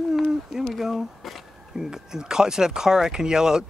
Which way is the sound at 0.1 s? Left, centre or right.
Centre.